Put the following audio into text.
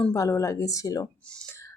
ভালো লাগেছিল।